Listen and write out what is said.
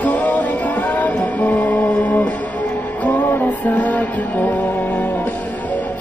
これからもこの先も。